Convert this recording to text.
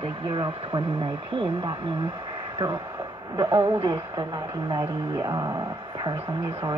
The year of 2019, that means the oldest 1990 person is already.